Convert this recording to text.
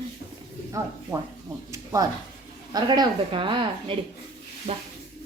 ಹೊರಗಡೆ ಹೋಗ್ಬೇಕಾ? ನಡಿ ಬಾ.